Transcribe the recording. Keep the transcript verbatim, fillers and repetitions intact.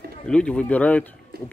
Люди выбирают.